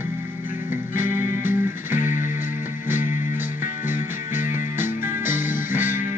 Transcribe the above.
(no speech)